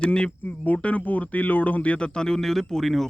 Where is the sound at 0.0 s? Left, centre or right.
Centre.